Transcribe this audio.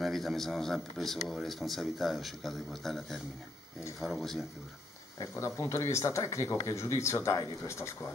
Mia vita mi sono sempre preso responsabilità e ho cercato di portarla a termine e farò così anche ora. Ecco, dal punto di vista tecnico, che giudizio dai di questa squadra?